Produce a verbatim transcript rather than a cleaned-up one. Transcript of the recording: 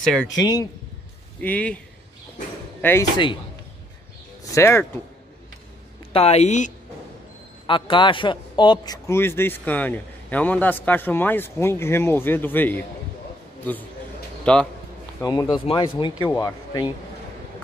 Certinho. E é isso aí. Certo? Tá aí a caixa Opticruise da Scania. É uma das caixas mais ruins de remover do veículo. Dos, tá? É uma das mais ruins que eu acho. Tem